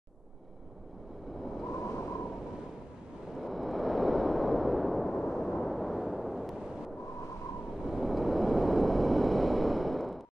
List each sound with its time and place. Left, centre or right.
1.7 s waves: left
3.3 s a sound: centre
7.8 s vehicle: centre